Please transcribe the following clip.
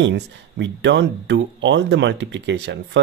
Means we don't do all the multiplication first.